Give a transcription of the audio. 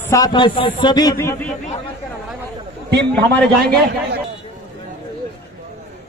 साथ में सभी टीम हमारे जाएंगे।